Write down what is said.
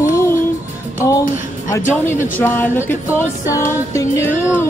Oh, I don't even try looking for something new.